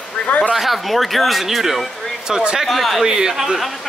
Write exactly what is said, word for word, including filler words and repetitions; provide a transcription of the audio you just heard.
But I have more gears than you do. So technically, the,